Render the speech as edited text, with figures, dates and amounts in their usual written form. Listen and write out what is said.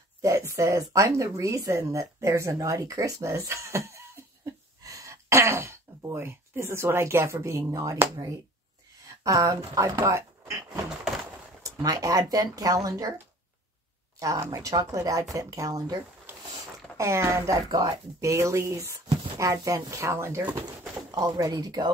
that says, I'm the reason that there's a naughty Christmas. Boy, this is what I get for being naughty, right? I've got my advent calendar, my chocolate advent calendar, and I've got Bailey's advent calendar all ready to go.